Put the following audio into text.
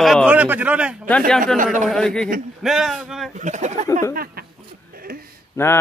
Boleh, Pak Jero deh. Dan tiang, dan, dan, dan, iki. Nah. Nah.